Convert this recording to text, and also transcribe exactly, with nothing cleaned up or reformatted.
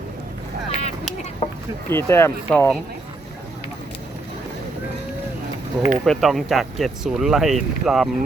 กี่แต้มสอง โอ้โห ไปตองจากเจ็ดศูนย์ไล่ตาม